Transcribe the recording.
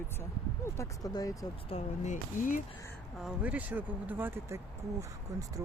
Ну, так складаються обставини. І вирішили побудувати таку конструкцію.